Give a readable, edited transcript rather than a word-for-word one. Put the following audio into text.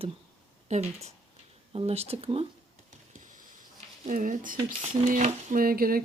Evet. Anlaştık mı? Evet. Hepsini yapmaya gerek